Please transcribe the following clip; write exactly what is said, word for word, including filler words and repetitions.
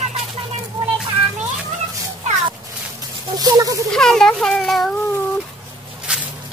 Batman ng gulay sa amin? Walang sitaw. Hello, hello.